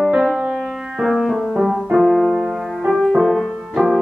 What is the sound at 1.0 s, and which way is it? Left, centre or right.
Music, centre.